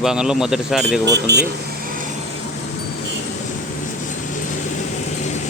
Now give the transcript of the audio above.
విభాగంలో మొదటిసారి దిగబోతుంది.